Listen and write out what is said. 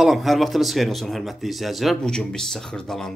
Salam, hər vaxtınız xeyir olsun, hörmətli izləyicilər. Bu gün biz sizə Xırdalanda.